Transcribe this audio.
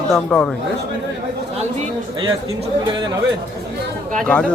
দামটা অনেক। 320 টাকা দেন হবে। গাজর।